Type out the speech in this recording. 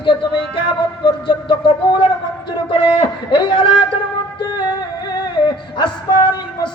তুমি কিয়ামত পর্যন্ত কবুল আর মঞ্জুর করো। এই এলাকার মধ্যে আসমানি।